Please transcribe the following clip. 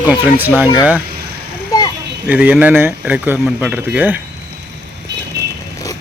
Friends, நாங்கள் இது என்னென்னு ரெக்குயர்மெண்ட் பண்ணுறதுக்கு.